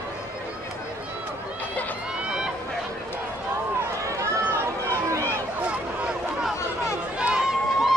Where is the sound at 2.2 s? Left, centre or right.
Centre.